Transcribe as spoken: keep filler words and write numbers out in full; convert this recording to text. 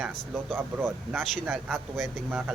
Lotto Abroad, National at Wedding mga.